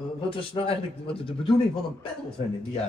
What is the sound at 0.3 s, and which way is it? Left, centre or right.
Speech, centre.